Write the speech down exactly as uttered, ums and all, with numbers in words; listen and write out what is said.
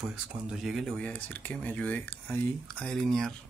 Pues cuando llegue le voy a decir que me ayude ahí a delinear.